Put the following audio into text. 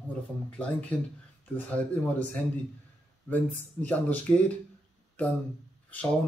Oder vom Kleinkind. Deshalb immer das Handy. Wenn es nicht anders geht, dann schauen.